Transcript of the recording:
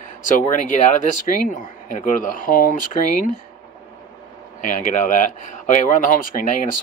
So we're going to get out of this screen. We're going to go to the home screen. Hang on, get out of that. Okay, we're on the home screen. Now you're going to